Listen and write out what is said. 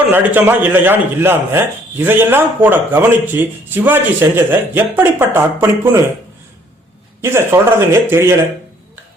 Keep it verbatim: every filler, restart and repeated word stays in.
நடிச்சமா இல்லையான்னு இல்லாம இதையெல்லாம் கூட கவனிச்சு சிவாஜி செஞ்சதை எப்படிப்பட்ட அர்ப்பணிப்புன்னு இதை சொல்றதுன்னே தெரியல.